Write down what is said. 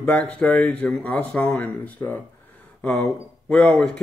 Backstage, and I saw him and stuff. We always